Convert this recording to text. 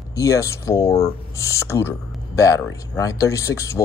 ES4 scooter battery, right? 36